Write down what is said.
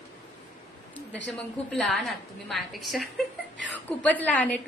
जसे मग खूप लहान आहात तुम्ही माझ्यापेक्षा, खूपच लहान आहे.